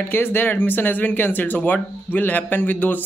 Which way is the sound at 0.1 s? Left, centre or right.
Left.